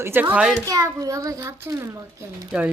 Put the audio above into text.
이제 과일 8개하고 6개 합치면 몇 개예요?